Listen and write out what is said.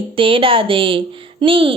தேடாதே. நீ.